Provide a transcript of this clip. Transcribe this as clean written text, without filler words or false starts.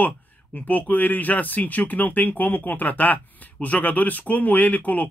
Um pouco, ele já sentiu que não tem como contratar os jogadores como ele colocou.